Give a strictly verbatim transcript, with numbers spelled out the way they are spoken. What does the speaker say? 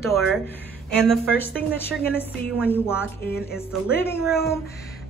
Door. And the first thing that you're gonna see when you walk in is the living room.